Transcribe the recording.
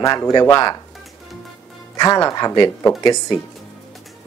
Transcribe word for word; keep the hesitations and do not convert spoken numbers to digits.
มารถรู้ได้ว่า ถ้าเราทำเลนส์ progressive